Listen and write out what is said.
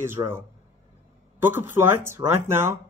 Israel. Book a flight right now.